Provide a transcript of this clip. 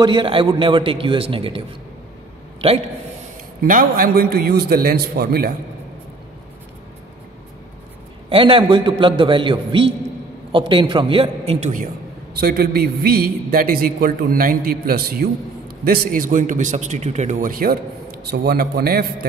Over here I would never take u as negative, right? Now I'm going to use the lens formula and I'm going to plug the value of V obtained from here into here. So it will be V that is equal to 90 plus U. This is going to be substituted over here. So 1 upon F, that